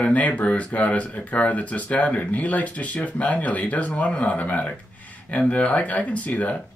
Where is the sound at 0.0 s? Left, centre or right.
Left.